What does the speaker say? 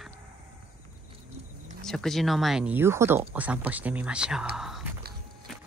食事の前に遊歩道をお散歩してみましょう。